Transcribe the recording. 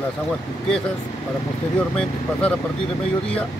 Las aguas turquesas, para posteriormente pasar a partir de mediodía.